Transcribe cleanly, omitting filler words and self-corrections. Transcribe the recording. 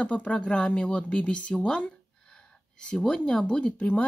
По программе вот BBC One сегодня будет прямая.